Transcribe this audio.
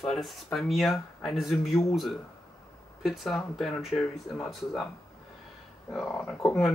Weil das ist bei mir eine Symbiose. Pizza und Ben & Jerry's immer zusammen. Ja, dann gucken wir.